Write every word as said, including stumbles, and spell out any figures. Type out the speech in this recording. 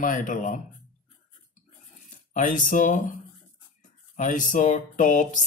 ആയിട്ടുള്ള ഐസോ ഐസോടോപ്സ്.